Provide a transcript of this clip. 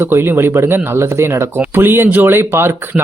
கோயிலையும் வழிபடுங்க, நல்லதே நடக்கும். புளியஞ்சோலை பார்க்.